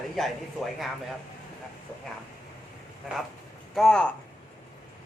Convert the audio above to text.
ใหญ่นี่สวยงามเลยครับนะสวยงาม นะครับ ก็